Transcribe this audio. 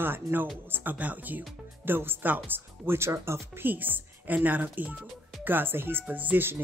God knows about you, those thoughts which are of peace and not of evil. God said he's positioning.